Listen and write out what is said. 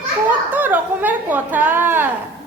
কত রকমের কথা।